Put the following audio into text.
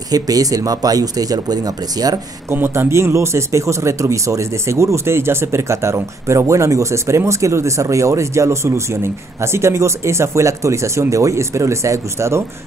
GPS, el mapa, ahí ustedes ya lo pueden apreciar, como también los espejos retrovisores, de seguro ustedes ya se percataron. Pero bueno amigos, esperemos que los desarrolladores ya lo solucionen. Así que amigos, esa fue la actualización de hoy, espero les haya gustado.